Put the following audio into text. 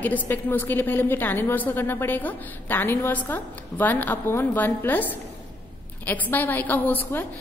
के रिस्पेक्ट में। उसके लिए पहले मुझे tan inverse का करना पड़ेगा। tan inverse का 1 upon 1 plus x by y का होल स्क्वायर।